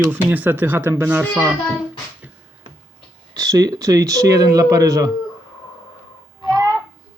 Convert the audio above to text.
I niestety Hatem Ben Arfa. 3, czyli 3-1 dla Paryża.